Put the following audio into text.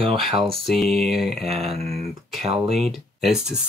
Halsey and Khalid. It's